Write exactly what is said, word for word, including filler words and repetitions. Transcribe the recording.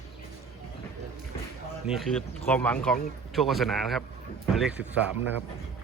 นี่คือความหวังของโชควาสนานะครับหมายเลข สิบสาม นะครับ